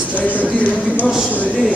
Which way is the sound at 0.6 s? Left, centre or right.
Left.